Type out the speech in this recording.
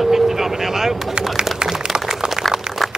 Mr. Dominello.